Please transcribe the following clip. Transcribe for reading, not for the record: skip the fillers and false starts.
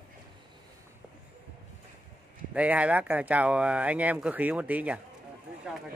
Đây hai bác chào anh em cơ khí một tí nhỉ.